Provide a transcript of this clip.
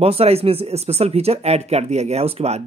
बहुत सारा इसमें special feature add कर दिया गया है। उसके बाद।